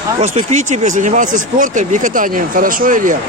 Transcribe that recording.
Поступить тебе, заниматься спортом и катанием, хорошо, Илья?